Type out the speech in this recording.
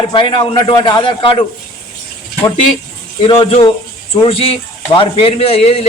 పైన ఉన్నటువంటి ఆధార్ కార్డు కొట్టి ఈరోజు చూసి వారి పేరు మీద ఏది.